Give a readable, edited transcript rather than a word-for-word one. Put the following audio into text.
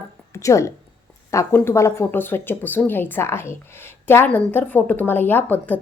जल टाकून तुम्हाला फोटो स्वच्छ पुसून घ्यायचा आहे. त्यानंतर फोटो तुम्हाला या पद्धतीने.